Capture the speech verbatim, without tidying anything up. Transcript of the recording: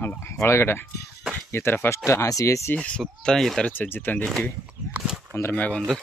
ಅಲ್ಲ, ಒಳಗಡೆ ಈ ಥರ ಫಸ್ಟ್ ಹಾಸಿಗೆ ಸುತ್ತ ಈ ಥರ ಸಜ್ಜಿ ತಂದಿಟ್ಟಿವಿ ಒಂದ್ರ ಮ್ಯಾಗ ಒಂದು.